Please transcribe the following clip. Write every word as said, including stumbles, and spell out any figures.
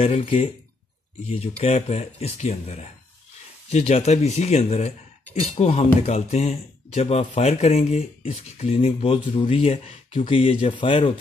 Barrel के ये जो कैप है इसके अंदर है, ये जाता भी इसी के अंदर है। इसको हम निकालते हैं। जब आप फायर करेंगे इसकी क्लीनिंग बहुत ज़रूरी है, क्योंकि ये जब फायर होती।